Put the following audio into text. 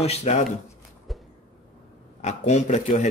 Mostrado a compra que eu